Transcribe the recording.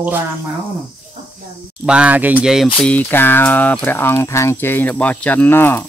រាណមកណា បាទគេនិយាយអំពីការព្រះអង្គខាងជេងរបស់ចិនណ។